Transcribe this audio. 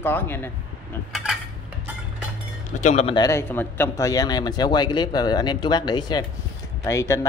Có nghe nè. Nói chung là mình để đây, mà trong thời gian này mình sẽ quay cái clip rồi anh em chú bác để ý xem. Tại trên.